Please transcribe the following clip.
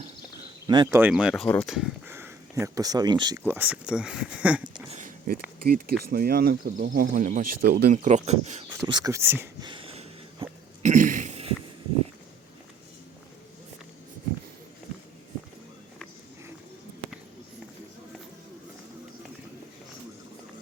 Не той Миргород, як писав інший класик. Та від Квітки Основ'яненка до Гоголя, бачите, один крок в Трускавці.